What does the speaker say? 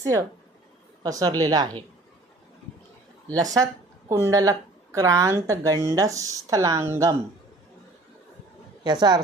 पसरलेलं आहे. लसत कुंडलक्रांत गंडस्थलांगम याचा.